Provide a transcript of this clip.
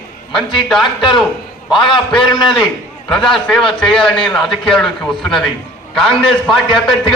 మంచి డాక్టరు, బాగా పేరున్నది, ప్రజాసేవ చేయాలని రాజకీయాల్లోకి వస్తున్నది. కాంగ్రెస్ పార్టీ అభ్యర్థిగా.